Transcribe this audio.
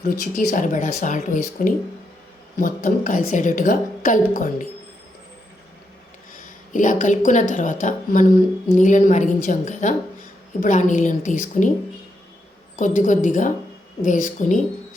రుచికి సరిపడా సాల్ట్ వేసుకుని మొత్తం కలిసేటట్టుగా కలుపుకోండి. ఇలా కలుపుకున్న తర్వాత మనం నీళ్ళను మరిగించాం కదా, ఇప్పుడు ఆ నీళ్ళను తీసుకుని కొద్ది కొద్దిగా వేసుకుని.